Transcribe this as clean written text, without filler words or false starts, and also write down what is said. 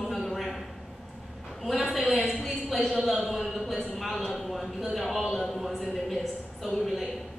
Hung around. And when I say Lance, please place your loved one in the place of my loved one, because they're all loved ones and they're missed, so we relate.